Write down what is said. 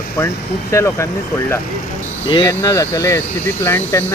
पण खुबश्या लोकांनी सोडला. केन्ना जातले STP plant तेन्ना.